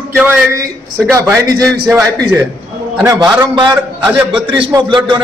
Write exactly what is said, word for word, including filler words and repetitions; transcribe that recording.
કહેવાય એવી સગા ભાઈની જેવી સેવા આપી છે અને વારંવાર આજે બત્રીસમો બ્લડ ડોનેશન.